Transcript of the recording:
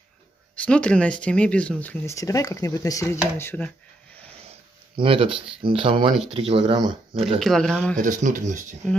С внутренностями и без внутренности. Давай как-нибудь на середину сюда. Ну, этот самый маленький 3 килограмма. 3 килограмма. Это с внутренности.